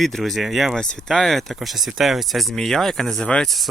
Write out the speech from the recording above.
Привіт, друзі, я вас вітаю. Також вас вітаю ця змія, яка називається.